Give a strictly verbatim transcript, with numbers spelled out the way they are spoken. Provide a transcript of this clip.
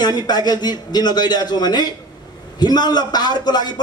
हामी प्याकेज दिन गइरहेछौँ भने हिमाल र पहाडको लागि।